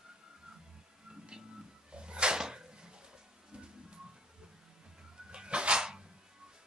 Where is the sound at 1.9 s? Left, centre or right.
Right.